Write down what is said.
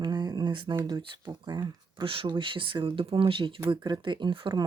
Не знайдуть спокою. Прошу вищі сили, допоможіть викрити інформацію.